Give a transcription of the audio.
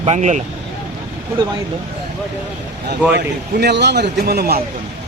बांगलाला. कुठे मागितलं? गुवाहाटी. पुण्याला जाणार आहे ते म्हणून माल पण.